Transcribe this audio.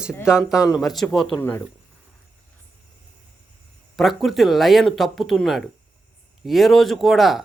సిద్ధాంతాలను మర్చిపోతున్నాడు. ప్రకృతి లయను తప్పుతున్నాడు. ఏ రోజు కూడా.